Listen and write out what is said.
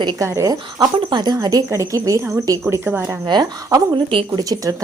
இருக்காரு. அப்படின்னு பார்த்து அதே கடைக்கு வீராவும் டீ குடிக்க வராங்க. அவங்களும் டீ குடிச்சிட்டு இருக்காங்க.